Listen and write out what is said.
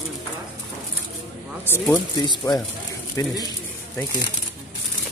Spoon, teaspoon. Finish. Thank you.